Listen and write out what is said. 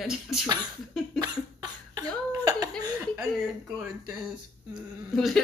No, that make I need to go and dance.